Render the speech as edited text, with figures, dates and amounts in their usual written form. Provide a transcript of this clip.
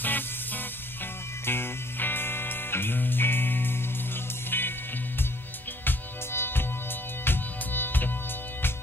(no speech)